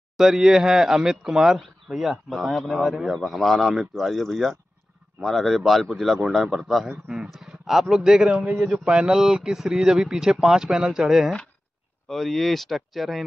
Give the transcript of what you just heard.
Sir ये हैं अमित कुमार भैया, बताएं अपने बारे में। हमारा नाम अमित तिवारी है भैया, हमारा घर बालपुर जिला गोंडा में पड़ता है। आप लोग देख रहे होंगे ये जो पैनल की सीरीज अभी पीछे 5 पैनल चढ़े हैं और ये स्ट्रक्चर है।